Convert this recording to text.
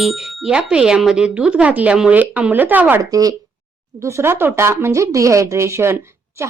या पेयामध्ये दूध घातल्यामुळे अम्लता वाढते. दुसरा तोटा म्हणजे डिहायड्रेशन. चहा.